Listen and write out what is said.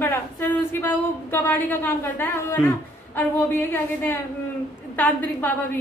बड़ा सर। उसके बाद वो कबाड़ी का काम करता है वो ना, और वो भी है क्या कहते हैं तांत्रिक बाबा भी।